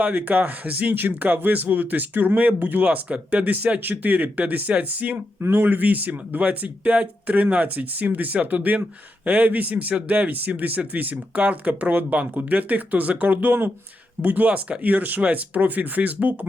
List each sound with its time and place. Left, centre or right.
0.0 s speech: right
5.4 s speech: right